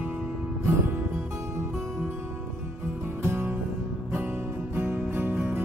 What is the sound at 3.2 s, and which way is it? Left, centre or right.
Music, right.